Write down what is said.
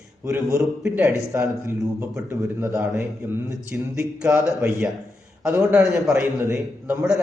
ഒരു വെറുപ്പിന്റെ അടിസ്ഥാനത്തിൽ രൂപപ്പെട്ടു വരുന്നതാണ് എന്ന് ചിന്തിക്കാതെ വയ്യ. അതുകൊണ്ടാണ് ഞാൻ പറയുന്നത്, നമ്മുടെ